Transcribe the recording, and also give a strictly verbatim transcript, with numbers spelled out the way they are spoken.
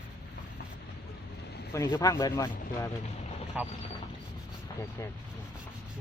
วันนี้คือพังเบิร์นบ่นี่คือว่าเป็น ครับ แตกแตก